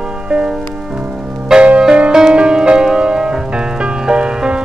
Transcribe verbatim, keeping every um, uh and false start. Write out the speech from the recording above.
(no speech)